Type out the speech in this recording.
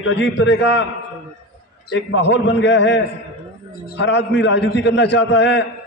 एक अजीब तरह का एक माहौल बन गया है, हर आदमी राजनीति करना चाहता है।